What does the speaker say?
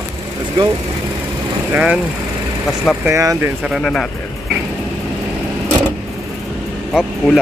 Let's go. Yan. Pasnap na yan. Then sara na natin. Up, kulang.